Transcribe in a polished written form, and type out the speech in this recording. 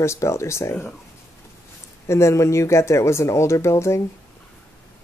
First built, you're saying? Yeah. And then when you got there, it was an older building?